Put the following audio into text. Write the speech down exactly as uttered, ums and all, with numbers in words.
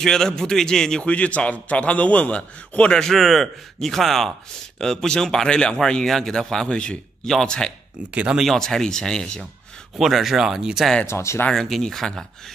觉得不对劲，你回去找找他们问问，或者是你看啊，呃，不行，把这两块银元给他还回去，要彩给他们要彩礼钱也行，或者是啊，你再找其他人给你看看。